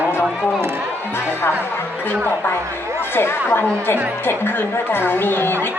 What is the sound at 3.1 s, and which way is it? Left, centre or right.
A man's voice, left.